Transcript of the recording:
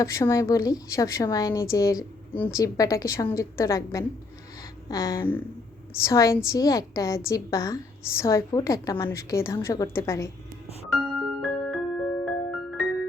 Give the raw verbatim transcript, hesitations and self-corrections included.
সবসময় বলি, সবসময় নিজের জিহ্বাটাকে সংযুক্ত রাখবেন। ছয় ইঞ্চি একটা জিহ্বা ছয় ফুট একটা মানুষকে ধ্বংস করতে পারে।